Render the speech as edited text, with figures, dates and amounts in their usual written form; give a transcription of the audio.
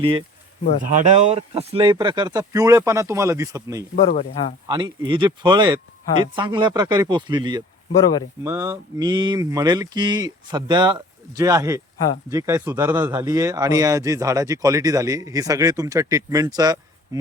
आहे. झाडावर कसल्याही प्रकारचा पिवळेपणा तुम्हाला दिसत नाही. बरोबर आहे, हा. आणि हे जे फळ आहेत हे चांगल्या प्रकारे पोचलेली आहेत. बरोबर आहे. मग मी म्हणेल की सध्या जे आहे, जे काही सुधारणा झाली आहे आणि जे झाडाची क्वालिटी झाली, ही सगळे तुमच्या ट्रीटमेंटचा.